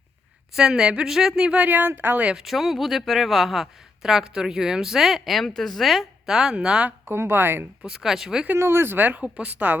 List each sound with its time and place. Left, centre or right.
0.5 s speech: centre
1.5 s a woman's voice: right
2.3 s speech: centre
5.4 s speech: centre
7.1 s a woman's voice: right
7.9 s speech: centre
8.5 s speech: right
9.0 s a woman's voice: right